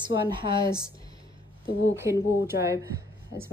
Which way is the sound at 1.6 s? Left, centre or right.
Left.